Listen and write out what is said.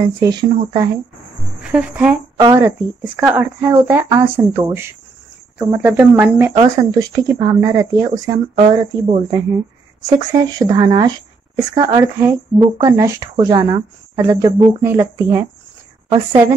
Sensation होता है। Fifth है अरति, इसका अर्थ है होता है असंतोष। तो मतलब जब मन में असंतुष्टि की भावना रहती है उसे हम अरति बोलते हैं। सिक्स है क्षुधानाश, इसका अर्थ है भूख का नष्ट हो जाना, मतलब जब भूख नहीं लगती है। और सेवन